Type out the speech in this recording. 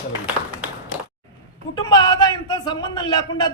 కుటుంబ ఆదాయంతో సంబంధం లేకుండా.